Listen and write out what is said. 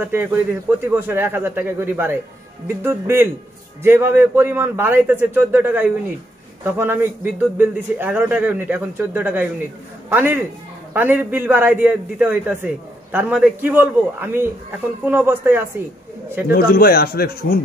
টাকা করে দিয়েছে, প্রতি বছর 1000 টাকা করে বাড়ে। বিদ্যুৎ বিল যেভাবে পরিমাণ বাড়াইতেছে 14 টাকা ইউনিট, তখন আমি বিদ্যুৎ বিল দিছি 11 টাকা ইউনিট, এখন 14 টাকা ইউনিট। পানির বিল বাড়াই দিয়ে দিতে হইতাছে। তার মধ্যে কি বলবো, আমি এখন কোন অবস্থায় আছি সেটা নজরুল ভাই আসলে শুনবো।